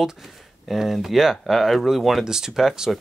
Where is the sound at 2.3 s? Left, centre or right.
Centre.